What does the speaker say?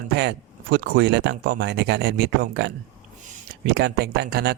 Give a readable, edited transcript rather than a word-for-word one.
แพทย์พูดคุยและตั้งเป้าหมายในการ admit ร่วมกัน มีการแต่งตั้งคณะ